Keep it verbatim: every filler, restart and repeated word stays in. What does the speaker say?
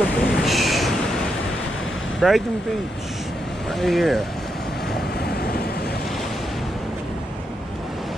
Beach. Brighton Beach, right here.